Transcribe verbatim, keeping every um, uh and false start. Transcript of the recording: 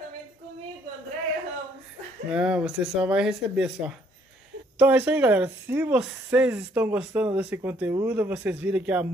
Comigo, Andréia Ramos. Não, você só vai receber só. Então é isso aí, galera. Se vocês estão gostando desse conteúdo, vocês viram que a